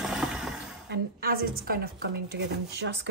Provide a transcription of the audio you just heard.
And as it's kind of coming together, I'm just